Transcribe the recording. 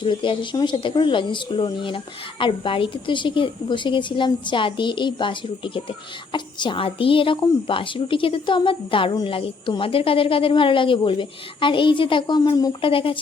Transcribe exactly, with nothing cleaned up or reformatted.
ঝুলতে আসার সময় সাথে করে লজেন্সগুলোও নিয়ে এলাম। আর বাড়িতে তো সে বসে গেছিলাম চা দিয়ে এই বাসি রুটি খেতে। আর চা দিয়ে এরকম বাসি রুটি খেতে তো আমার দারুণ লাগে। তোমাদের কাদের কাদের ভালো লাগে বলবে। আর এই যে দেখো আমার মুখটা দেখাচ্ছে।